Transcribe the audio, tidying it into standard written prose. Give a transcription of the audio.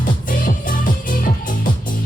Fidati di me.